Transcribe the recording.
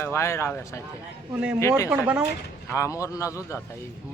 Wire આવે સાથે. અને મોર પણ બનાવો? હા, મોરના જુદા થાય.